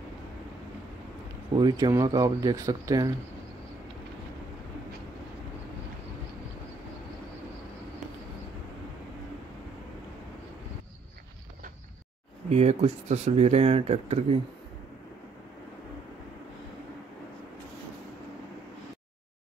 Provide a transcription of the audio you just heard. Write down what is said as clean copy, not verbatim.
पूरी चमक आप देख सकते हैं। ये कुछ तस्वीरें हैं ट्रैक्टर की।